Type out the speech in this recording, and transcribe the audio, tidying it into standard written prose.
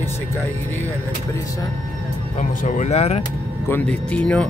SKY en la empresa. Vamos a volar con destino